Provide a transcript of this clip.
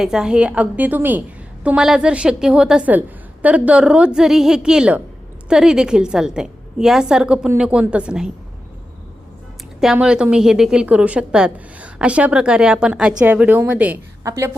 आहे. अगदी तुम्हाला जर शक्य होत असेल तर दररोज जरी हे केलं तरी देखील चालतंय. यासारखं पुण्य कोणतंच नाही, त्यामुळे तुम्ही हे देखील करू शकतात. अशा प्रकारे आपण आजच्या व्हिडिओमध्ये आपल्या.